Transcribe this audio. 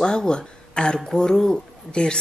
Ауэ аргуэру дерс.